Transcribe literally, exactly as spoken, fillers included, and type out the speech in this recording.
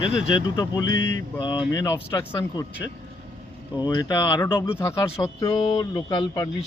ঠিক আছে, যে দুটো পোলই মেন অবস্ট্রাকশন করছে, তো এটা আরওডব্লিউ থাকার সত্ত্বেও লোকাল পারমিশন।